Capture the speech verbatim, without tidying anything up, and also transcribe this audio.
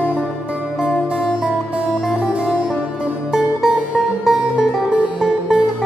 (no speech)